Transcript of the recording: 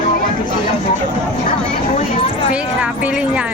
Feeling niya.